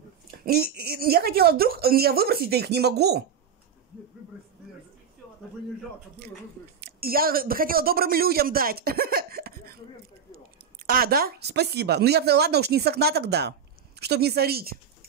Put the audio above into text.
И я хотела вдруг, я выбросить-то их не могу. Нет, выбросить я, чтобы не жалко было, выбросить. Я хотела добрым людям дать. Я все время так делал. А, да? Спасибо. Ну я-то, ладно уж не с окна тогда, чтоб не сорить.